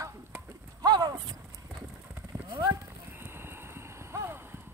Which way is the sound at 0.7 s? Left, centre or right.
Right.